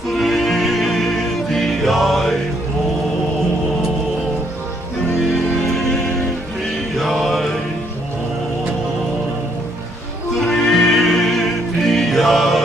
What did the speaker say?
3 PI 4, 3 PI 4, 3 PI.